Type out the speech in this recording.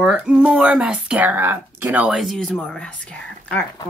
More mascara. Can always use more mascara. All right.